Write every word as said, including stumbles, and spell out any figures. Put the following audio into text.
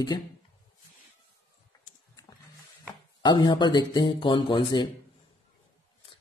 ठीक है, अब यहाँ पर देखते हैं कौन कौन से।